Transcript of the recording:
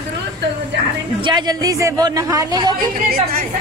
जा जल्दी से वो नहा ले जाके।